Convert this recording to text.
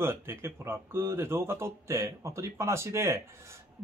って結構楽で動画撮って、まあ、撮りっぱなしで、